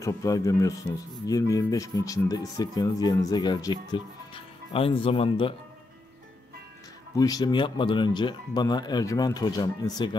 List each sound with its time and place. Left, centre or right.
0.0 s speech: centre
7.2 s speech: centre